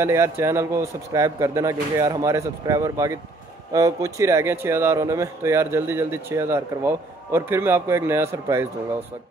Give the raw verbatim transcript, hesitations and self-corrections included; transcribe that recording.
पहले यार चैनल को सब्सक्राइब कर देना, क्योंकि यार हमारे सब्सक्राइबर बाकी आ, कुछ ही रह गए छः हज़ार होने में। तो यार जल्दी जल्दी छः हज़ार करवाओ और फिर मैं आपको एक नया सरप्राइज़ दूंगा उस वक्त।